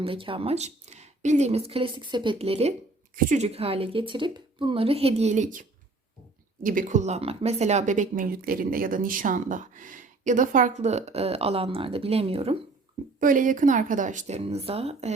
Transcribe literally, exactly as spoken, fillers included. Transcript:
Amaç bildiğimiz klasik sepetleri küçücük hale getirip bunları hediyelik gibi kullanmak. Mesela bebek mevlütlerinde ya da nişanda ya da farklı alanlarda, bilemiyorum. Böyle yakın arkadaşlarınıza.